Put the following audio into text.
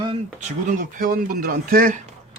지구등급 회원분들한테.